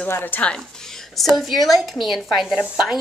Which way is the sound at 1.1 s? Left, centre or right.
Centre.